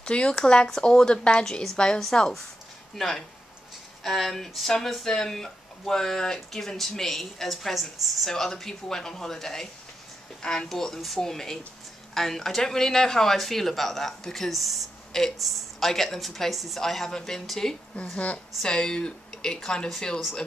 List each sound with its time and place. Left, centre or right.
0.0 s a woman's voice: centre
17.9 s a woman's voice: left